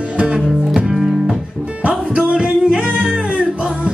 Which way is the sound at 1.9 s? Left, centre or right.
Right.